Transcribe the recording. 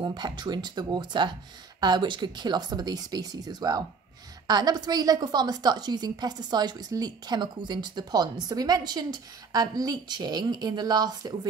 And petrol into the water, which could kill off some of these species as well. Number three, local farmers start using pesticides which leak chemicals into the ponds. So we mentioned leaching in the last little video.